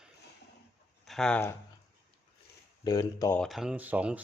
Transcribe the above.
ถ้า เดินต่อทั้งสอง